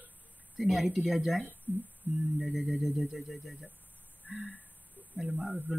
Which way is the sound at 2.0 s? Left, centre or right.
Right.